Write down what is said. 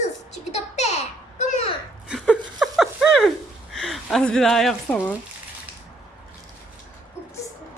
Chiquita back. Come on. Az bir daha yapsana.